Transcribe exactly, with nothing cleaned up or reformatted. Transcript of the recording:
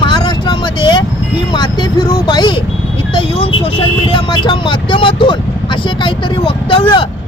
महाराष्ट्रामध्ये ही माते फिरू बाई इथं येऊन सोशल मीडियाच्या माध्यमातून असे काहीतरी वक्तव्य.